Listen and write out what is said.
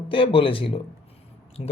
বলেছিল।